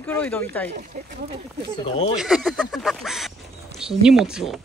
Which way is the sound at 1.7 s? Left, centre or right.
Centre.